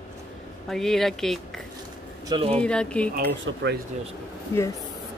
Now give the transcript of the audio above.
और ये रहा केक। चलो ये रहा केक। आओ सरप्राइज दें उसको। यस।